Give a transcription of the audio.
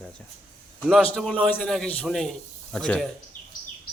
আচ্ছা। নষ্ট বলে হয়েছে নাকি শুনি। আচ্ছা। ওইটা।